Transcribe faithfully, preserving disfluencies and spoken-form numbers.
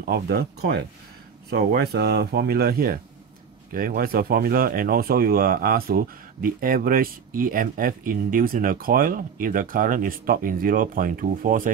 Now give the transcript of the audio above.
Of the coil. So what's the formula here? Okay, what's the formula? And also you are asked to the average E M F induced in the coil if the current is stopped in zero point two four seconds.